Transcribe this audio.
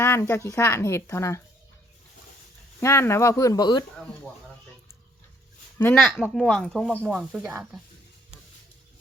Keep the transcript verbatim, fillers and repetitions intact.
านเจ้าขี้ข้านเห็ดเท่านะ งานนะว่าพื้นบ่อึด เอามะม่วงกำลังเป็น นี่น่ะมักม่วงทงมักม่วงสุอยากอะ